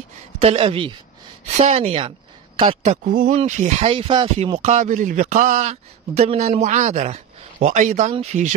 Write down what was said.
تل أبيب. ثانيا، قد تكون في حيفا في مقابل البقاع ضمن المعادلة، وأيضا في.